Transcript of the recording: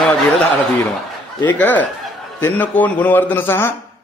කියලා දාලා තියෙනවා. ඒක තෙන්නකෝන් ගුණවර්ධන සහ.